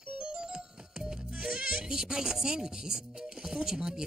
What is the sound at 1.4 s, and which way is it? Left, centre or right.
Speech, right.